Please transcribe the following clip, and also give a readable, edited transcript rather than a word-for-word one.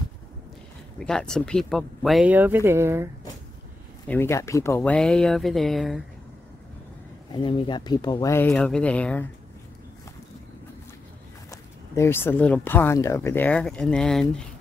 We got some people way over there. And we got people way over there. And then we got people way over there. There's a little pond over there. And then